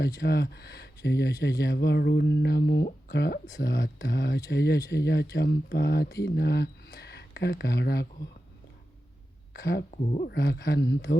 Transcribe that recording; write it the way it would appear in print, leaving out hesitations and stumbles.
Jaya jaya varuṇṇamukhasātrā, jaya jaya campādināgakulagandhaka,